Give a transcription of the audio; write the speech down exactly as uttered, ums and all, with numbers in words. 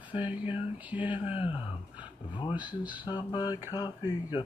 Think I'm giving up. The voice inside my coffee cup.